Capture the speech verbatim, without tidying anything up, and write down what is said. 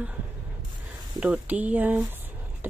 Dos días.